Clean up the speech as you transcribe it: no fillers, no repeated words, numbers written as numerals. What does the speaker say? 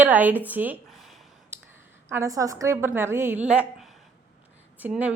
ஆயிடுச்சு. ஆனால் சப்ஸ்கிரைபர் நிறைய இல்லை. சின்ன.